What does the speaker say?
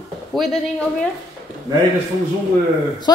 Hoe heet dat ding ook weer? Nee, dat is van de zon.